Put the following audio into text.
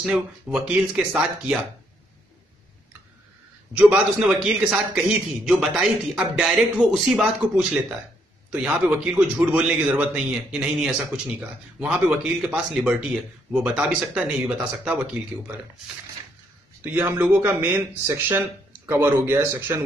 उसने वकील के साथ किया, जो बात उसने वकील के साथ कही थी, जो बताई थी, अब डायरेक्ट वो उसी बात को पूछ लेता है। तो यहां पे वकील को झूठ बोलने की जरूरत नहीं है कि नहीं नहीं ऐसा कुछ नहीं कहा। वहां पे वकील के पास लिबर्टी है, वो बता भी सकता है, नहीं भी बता सकता, वकील के ऊपर है। तो ये हम लोगों का main section cover हो गया है, सेक्शन।